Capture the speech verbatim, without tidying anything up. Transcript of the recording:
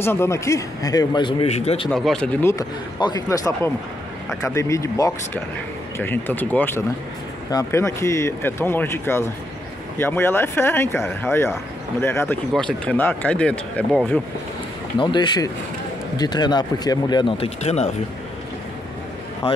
Andando aqui, eu mais um meu gigante, nós gosta de luta. Olha o que que nós tapamos. Academia de boxe, cara, que a gente tanto gosta, né? É uma pena que é tão longe de casa. E a mulher lá é ferra, hein, cara. Aí, ó. Mulherada que gosta de treinar, cai dentro. É bom, viu? Não deixe de treinar porque é mulher, não. Tem que treinar, viu?